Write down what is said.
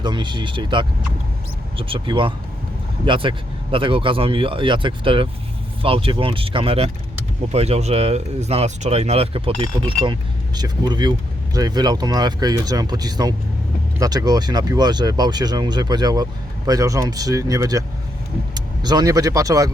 Do mnie siedzieliście i tak, że przepiła. Jacek, dlatego kazał mi Jacek w aucie wyłączyć kamerę, bo powiedział, że znalazł wczoraj nalewkę pod jej poduszką, się wkurwił, że jej wylał tą nalewkę i że ją pocisnął. Dlaczego się napiła, że bał się, że powiedział, że on nie będzie patrzył, jak